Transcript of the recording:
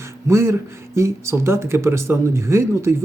Мир, і солдатики перестануть гинути.